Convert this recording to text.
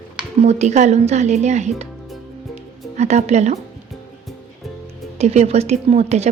मोती घालून झालेले आहेत. आता आपल्याला ते व्यवस्थित मोत्याच्या.